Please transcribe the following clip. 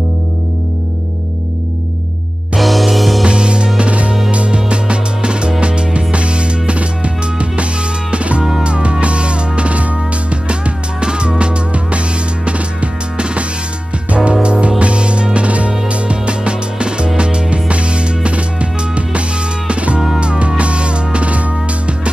(no speech)